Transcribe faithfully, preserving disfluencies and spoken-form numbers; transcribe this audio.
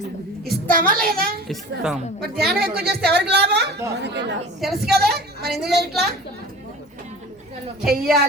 ఇస్తామా లేదా? ఇస్తాం. మరి ధ్యానం ఎక్కువ చేస్తే ఎవరికి లాభం తెలుసు కదా. మరి ఎందుకు చేయట్లా? చెయ్యాలి.